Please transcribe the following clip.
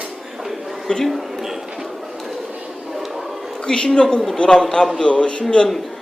그지? 예. 그게 10년 공부 돌아오면 다 버려. 10년.